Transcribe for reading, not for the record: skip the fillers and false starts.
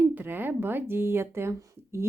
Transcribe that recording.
Треба діяти. І